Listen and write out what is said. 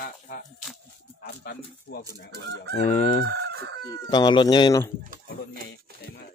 พระ 3 ตันกว่าพุ้นนะ องค์เดียว ต้องเอารถใหญ่เนาะ เอารถใหญ่ใส่มา